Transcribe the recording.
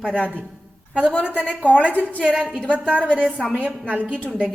പരാതി. അതുപോലെ തന്നെ കോളേജിൽ ചേരാൻ 26 വരെ സമയം നൽകിയിട്ടുണ്ടെങ്കിലും.